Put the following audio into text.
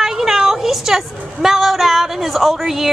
You know, he's just mellowed out in his older years.